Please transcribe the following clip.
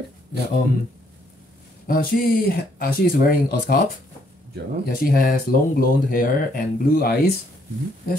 Yeah, she is wearing a scarf. Yeah. Yeah, she has long blonde hair and blue eyes. Yeah,